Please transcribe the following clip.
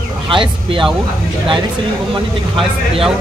Highest pay out, direct selling company থেকে highest pay out.